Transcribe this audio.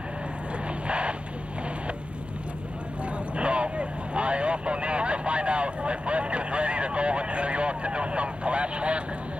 So I also need to find out if rescue's ready to go over to New York to do some collapse work.